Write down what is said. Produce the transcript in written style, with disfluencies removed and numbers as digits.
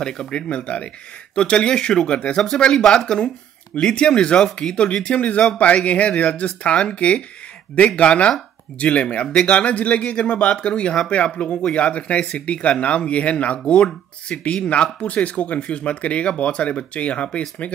हर एक अपडेट मिलता रहे। तो चलिए शुरू करते हैं। सबसे पहली बात करूं लिथियम रिजर्व की, तो लिथियम रिजर्व पाए गए हैं राजस्थान के देगाना जिले में। अब देगाना जिले की अगर मैं बात करूं, यहाँ पे आप लोगों को याद रखना है सिटी का नाम, ये है नागौर सिटी। नागपुर से इसको कंफ्यूज मत करिएगा, बहुत सारे बच्चे यहाँ पे इसमें।